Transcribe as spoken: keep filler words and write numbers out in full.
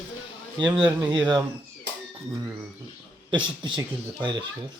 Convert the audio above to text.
Yemlerini Hiram hmm, eşit bir şekilde paylaşıyor.